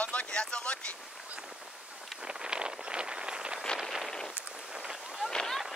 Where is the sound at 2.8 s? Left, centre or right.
Right.